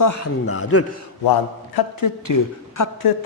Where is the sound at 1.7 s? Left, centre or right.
Left.